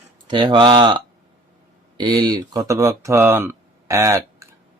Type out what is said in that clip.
থেহোয়া ইল কথোপকথন ১।